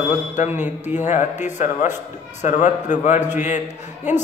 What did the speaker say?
सर्वोत्तम नीति है, अति सर्वत्र वर्जयेत। इन।